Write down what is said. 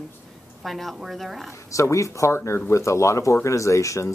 Find out where they're at. So we've partnered with a lot of organizations.